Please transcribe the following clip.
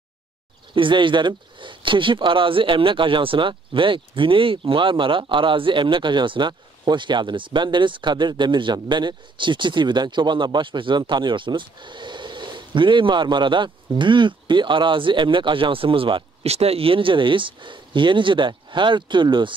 İzleyicilerim, Keşif Arazi Emlak Ajansı'na ve Güney Marmara Arazi Emlak Ajansı'na hoş geldiniz. Ben Deniz Kadir Demircan. Beni Çiftçi TV'den, Çobanla Baş Başa'dan tanıyorsunuz. Güney Marmara'da büyük bir arazi emlak ajansımız var. İşte Yenice'deyiz. Yenice'de her türlü